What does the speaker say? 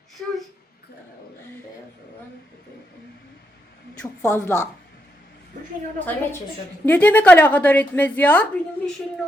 Sus. Kara olan, beyaz olan. Çok fazla. Saymaya çalışıyorum. Ne demek alakadar etmez ya? Benim de seninle.